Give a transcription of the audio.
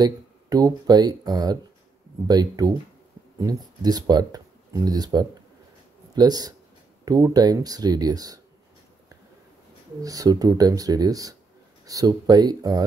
Like 2 pi r by 2 means this part, only this part, plus 2 times radius. So 2 times radius. So pi r.